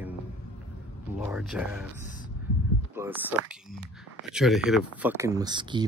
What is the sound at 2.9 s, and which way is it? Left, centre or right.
Speech, centre.